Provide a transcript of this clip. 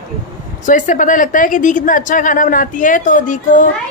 सो इससे पता लगता है कि दी कितना अच्छा खाना बनाती है। तो दी को।